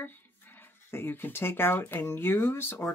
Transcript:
that you can take out and use or